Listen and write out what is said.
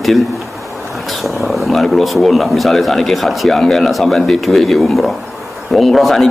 Aqsa. Mulane kula suwun lah, misale sakniki haji angel, nek sampean duwe dhuwit iki umroh. Wong umroh sakniki.